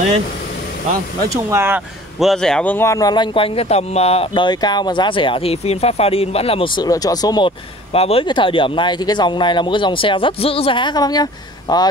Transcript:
Nói chung là vừa rẻ vừa ngon và loanh quanh cái tầm đời cao mà giá rẻ thì VinFast Fadil vẫn là một sự lựa chọn số 1. Và với cái thời điểm này thì cái dòng này là một cái dòng xe rất giữ giá các bác nhé.